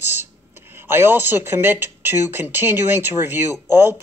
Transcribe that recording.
I also commit to continuing to review all